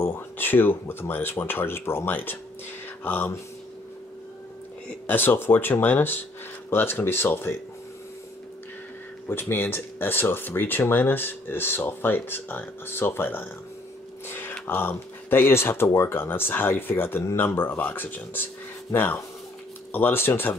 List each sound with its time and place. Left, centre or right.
0.0 s speech: left
5.0 s speech: left
9.3 s speech: left